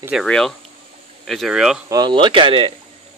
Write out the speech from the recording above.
Is it real? Is it real? Well, look at it.